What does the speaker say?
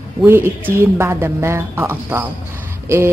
والتين بعد ما اقطعه.